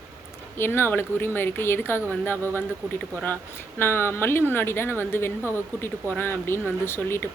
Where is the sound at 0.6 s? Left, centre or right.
Left.